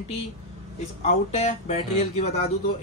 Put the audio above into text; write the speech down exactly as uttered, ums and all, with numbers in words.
इस आउट है। Battery health की बता दूं तो।